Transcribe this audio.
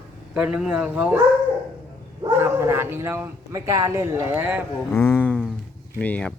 ก็ในเมื่อเขาทำขนาดนี้แล้วไม่กล้าเล่นแล้วผม นี่ครับ